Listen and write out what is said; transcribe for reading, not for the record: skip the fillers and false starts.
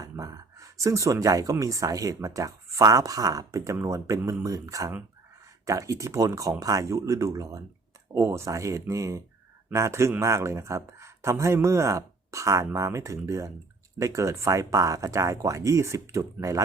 านมา ซึ่งส่วนใหญ่ก็มีสาเหตุมาจากฟ้าผ่าเป็นจำนวนเป็นหมื่นๆครั้ง จากอิทธิพลของพายุฤดูร้อน โอ้ สาเหตุนี่น่าทึ่งมากเลยนะครับทำให้เมื่อผ่านมาไม่ถึงเดือน ได้เกิดไฟป่ากระจายกว่า 20 จุดในรัฐ